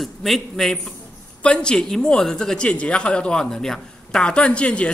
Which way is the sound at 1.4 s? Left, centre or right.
Centre.